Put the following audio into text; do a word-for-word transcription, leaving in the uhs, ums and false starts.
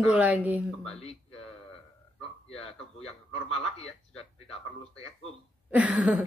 Lagi. Kembali ke ya tumbuh yang normal lagi ya, sudah tidak perlu stay at home.